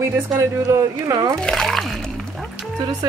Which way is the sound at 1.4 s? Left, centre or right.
Centre.